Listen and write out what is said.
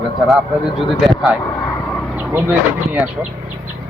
চারা আপনাদের যদি দেখায় বন্ধু, এদিকে নিয়ে আসো।